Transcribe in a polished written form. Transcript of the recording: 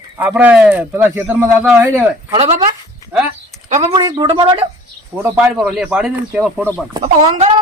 આપણે પેલા ખેતરમાં દાદા હોય ને હવે. હલો બાપા. હે? બાપા, પણ એક ફોટો પાડવા દો. ફોટો પાડી પરો, લે પાડી દે, પેલો ફોટો પાડ. બાપા, ઓન કરો.